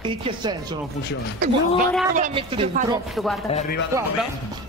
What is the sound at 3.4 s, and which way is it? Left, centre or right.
Speech, left.